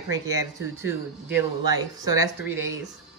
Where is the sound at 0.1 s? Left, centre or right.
Centre.